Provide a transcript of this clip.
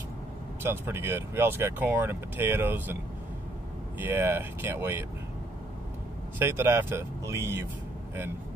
Sounds pretty good. We also got corn and potatoes, and yeah, can't wait. It's hate that I have to leave and